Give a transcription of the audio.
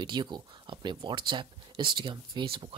Video को अपने WhatsApp, Instagram, Facebook.